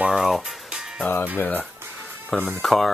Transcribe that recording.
Tomorrow, I'm gonna put them in the car.